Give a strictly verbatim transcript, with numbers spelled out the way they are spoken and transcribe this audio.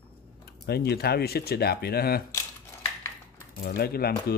Lấy như tháo dây xích xe đạp vậy đó ha. Và lấy cái lam cưa.